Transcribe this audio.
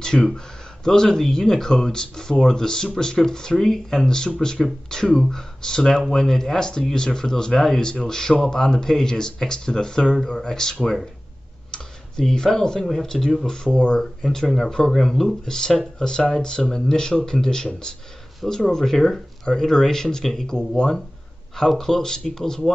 2. Those are the Unicodes for the superscript 3 and the superscript 2, so that when it asks the user for those values, it'll show up on the page as x to the third or x squared. The final thing we have to do before entering our program loop is set aside some initial conditions. Those are over here. Our iteration is going to equal 1. How close equals 1.